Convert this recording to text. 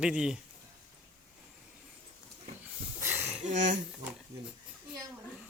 ดีๆ เออ อิหยังมัน